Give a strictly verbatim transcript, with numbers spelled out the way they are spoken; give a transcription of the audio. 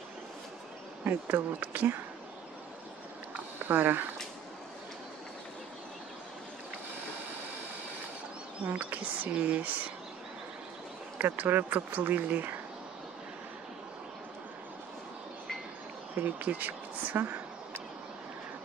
Это утки. Пара. Утки свесь, которые поплыли по реке Чепца.